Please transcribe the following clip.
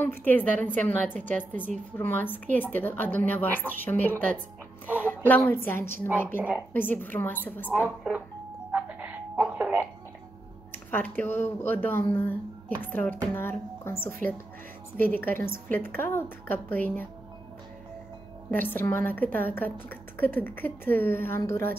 Cum puteți, dar însemnați această zi frumoasă, că este a dumneavoastră și o meritați. La mulți ani și numai bine. O zi frumoasă vă spun. Mulțumesc. Foarte o doamnă extraordinară, cu un suflet. Se vede că are un suflet cald ca pâinea. Dar sărmana cât a îndurat.